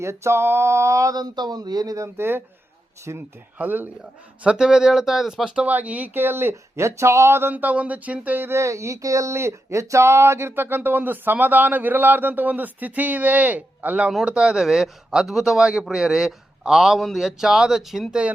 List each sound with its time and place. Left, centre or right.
0.0 s mantra: right
1.1 s speech: right
2.1 s speech: right
3.1 s mantra: right
3.6 s speech: right
4.4 s speech: centre
5.6 s speech: centre